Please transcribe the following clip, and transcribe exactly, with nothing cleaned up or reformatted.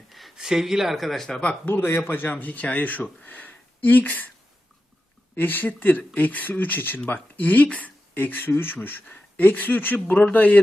Sevgili arkadaşlar, bak burada yapacağım hikaye şu. X eşittir eksi üç için bak x eksi üçmüş. Eksi üçü burada.